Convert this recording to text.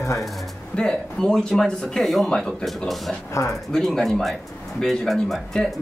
でもう1枚ずつ計4枚取ってるってことですね。はい。グリーンが2枚、ベージュが2枚で。